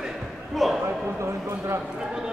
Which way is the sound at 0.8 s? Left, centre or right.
Right.